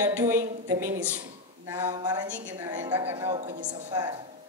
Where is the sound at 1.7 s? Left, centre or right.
Centre.